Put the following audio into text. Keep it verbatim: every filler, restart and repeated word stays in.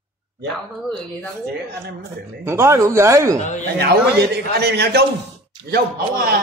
Nhậu thứ gì tao cũng anh em nói chuyện đi. Không có vụ gì. Nhậu cái gì thì anh em nhậu chung. Nhậu chung không.